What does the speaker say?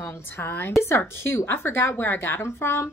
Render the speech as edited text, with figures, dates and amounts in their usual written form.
Long time. These are cute. I forgot where I got them from.